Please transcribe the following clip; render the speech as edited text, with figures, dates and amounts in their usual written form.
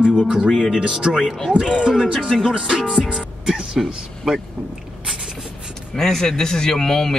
You a career to destroy it. Lethal injection, go to sleep 6. Disrespectful. Man said this is your moment.